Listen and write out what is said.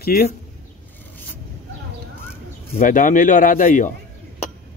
Aqui. Vai dar uma melhorada aí, ó.